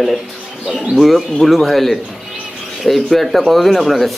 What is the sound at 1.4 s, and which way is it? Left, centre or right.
Speech, centre.